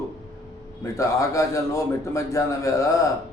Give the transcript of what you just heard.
ఆకాశంలో మిట్ట మధ్యాహ్నం వేళ.